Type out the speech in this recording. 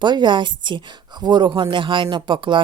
Пов'язці, хворого негайно покласти.